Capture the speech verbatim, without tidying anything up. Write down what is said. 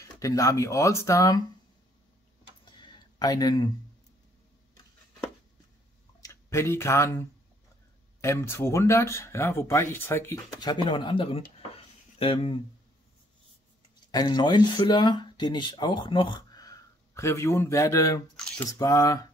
Den Lamy All-Star, einen Pelikan M zweihundert, ja, wobei ich zeige, ich, ich habe hier noch einen anderen, ähm, einen neuen Füller, den ich auch noch reviewen werde. Das war